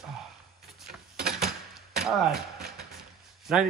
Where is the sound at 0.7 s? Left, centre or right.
Centre.